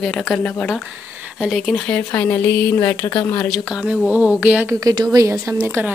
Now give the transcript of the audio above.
वगैरह करना पड़ा। लेकिन खैर फाइनली इन्वर्टर का हमारा जो काम है वो हो गया, क्योंकि जो भैया से हमने कराया।